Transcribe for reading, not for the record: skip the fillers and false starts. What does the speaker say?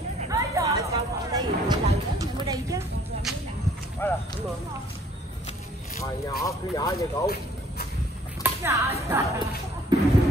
Mới đi chứ. Rồi nhỏ, cứ nhỏ như cũ.